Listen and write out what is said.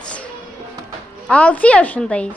6 yaşındayız.